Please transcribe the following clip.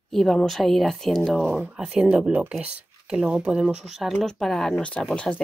Y vamos a ir haciendo bloques que luego podemos usarlos para nuestras bolsas de